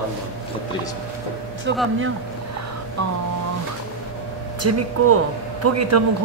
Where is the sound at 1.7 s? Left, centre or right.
Centre.